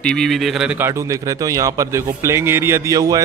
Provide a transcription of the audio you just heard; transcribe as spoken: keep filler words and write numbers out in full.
TV भी देख रहे थे, कार्टून देख रहे थे। और यहाँ पर देखो प्लेइंग एरिया दिया हुआ है।